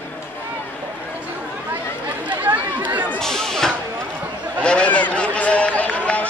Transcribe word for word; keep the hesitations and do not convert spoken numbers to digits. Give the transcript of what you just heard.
Dan even drie keer.